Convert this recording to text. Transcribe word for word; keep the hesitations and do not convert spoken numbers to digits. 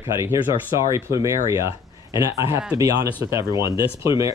Cutting. Here's our sorry plumeria. And I, I have to be honest with everyone, this plumeria,